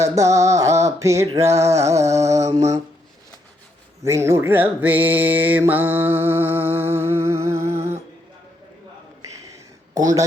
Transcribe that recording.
వినురవేమా. కొండ.